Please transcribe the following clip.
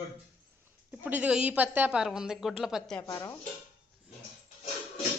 ఇప్పుడు ఇదిగో ఈ పత్తి వ్యాపారం ఉంది, గుడ్ల పత్తి వ్యాపారం.